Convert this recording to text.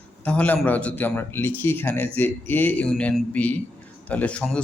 তাহলে আমরা যদি লিখি এখানে যে এ ইউনিয়ন বি, তাহলে সংযোগ।